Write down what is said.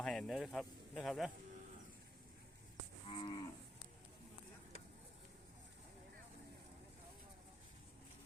ให้เด้อครับนะครับนะ